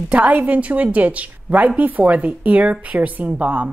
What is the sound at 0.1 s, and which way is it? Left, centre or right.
Speech, right.